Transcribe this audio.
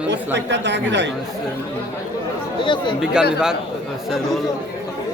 প্রত্যেকটা দাগিরাই। বিজ্ঞান বিভাগ রোল।